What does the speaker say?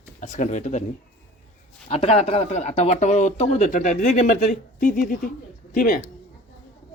అసకంట పెట్టు దాన్ని. అట్ట కాదు, అట్ట కాదు, అట్ట కాదు, అట్ట అట్ట ఒత్తకూడదు. అట్ట అది నెమ్మది. తీ తీ తీ తీ తీమే.